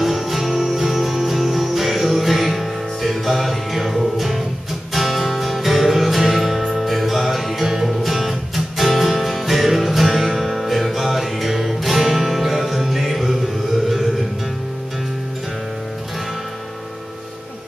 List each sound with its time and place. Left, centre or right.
0.0 s music: centre
7.6 s music: centre